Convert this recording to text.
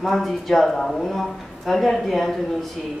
Manzi Giada 1, Gagliardi Anthony 6.